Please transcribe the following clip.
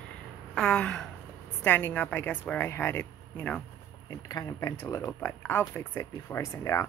Standing up, I guess, where I had it, you know, it kind of bent a little, but I'll fix it before I send it out.